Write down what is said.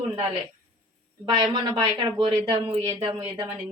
ఉండాలి. బాయ్ మొన్న బావి కాడ బోరేద్దాము వేద్దాము వేద్దామని.